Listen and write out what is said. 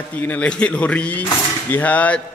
Mati kena lengit lori. Lihat.